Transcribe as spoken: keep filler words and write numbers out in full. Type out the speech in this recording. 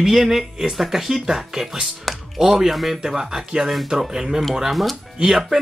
Viene esta cajita que pues obviamente va aquí adentro el memorama y apenas